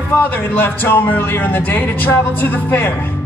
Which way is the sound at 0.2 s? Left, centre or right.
Left.